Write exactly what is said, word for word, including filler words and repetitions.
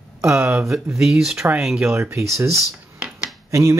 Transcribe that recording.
of these triangular pieces, and you